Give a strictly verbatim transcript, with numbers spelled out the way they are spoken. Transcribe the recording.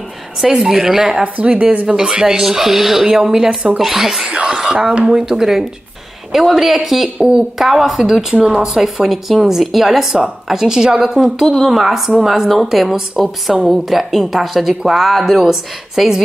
Vocês viram, né? A fluidez e velocidade é incrível e a humilhação que eu passo tá muito grande. Eu abri aqui o Call of Duty no nosso iPhone quinze e olha só, a gente joga com tudo no máximo, mas não temos opção ultra em taxa de quadros. Vocês viram?